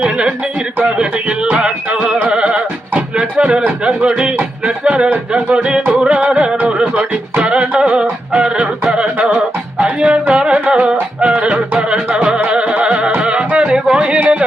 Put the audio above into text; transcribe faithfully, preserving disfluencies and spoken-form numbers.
இளநீர் காவிரியில் ஆட்டம். லட்ச லட்சம் கோடி, லட்ச லட்சம் கோடி, நூறான நூறு கோடி சரணம் அருள் தரணும் ஐயா, சரணம் அருள் தரணும். நமது கோயிலில்.